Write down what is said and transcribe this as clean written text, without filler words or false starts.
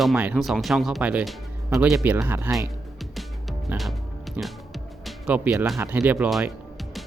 ตัวใหม่ทั้ง 2 ช่องเข้าไปเลย มันก็จะเปลี่ยนรหัสให้ นะครับเนี่ย ก็เปลี่ยนรหัสให้เรียบร้อย